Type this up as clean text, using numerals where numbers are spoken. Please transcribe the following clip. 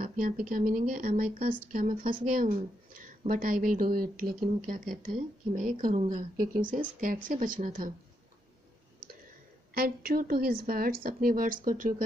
आप यहाँ पे क्या मीनिंग है? Am I cursed, क्या मैं फंस गया हूँ? But I will do it, लेकिन वो क्या कहते हैं कि मैं ये करूँगा, क्योंकि उसे इस कैट से बचना था। And true to his words, अपने वर्ड्स को ट्रू।